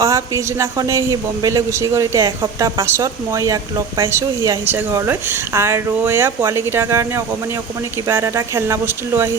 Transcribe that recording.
অহা পিছদিনাখনেই সি বম্বেলৈ গুচি গ'ল। এতিয়া এসপ্তাহ পাছত মই ইয়াক লগ পাইছোঁ, সি আহিছে ঘৰলৈ। আৰু এয়া পোৱালিকেইটাৰ কাৰণে অকণমানি অকণমানি কিবা এটা এটা খেলনা বস্তু লৈ আহিছে।